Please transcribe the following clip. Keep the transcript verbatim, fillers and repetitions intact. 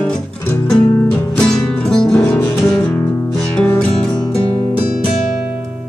(no speech)